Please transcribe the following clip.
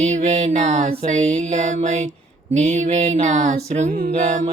నీవే నా శైలమై, నీవే నా శృంగమై.